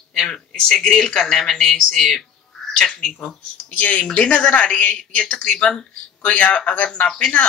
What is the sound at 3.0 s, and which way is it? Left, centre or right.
Speech, left.